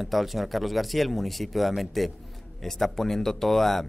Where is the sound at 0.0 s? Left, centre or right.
Centre.